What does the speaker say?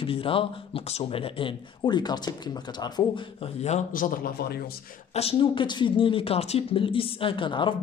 كبيرة مقسوم على n، و l'écart type كما كتعرفوا هي جذر la variance. اشنو كتفيدني l'écart type؟ من ال S1 كنعرف.